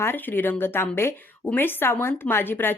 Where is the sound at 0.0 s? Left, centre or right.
Left.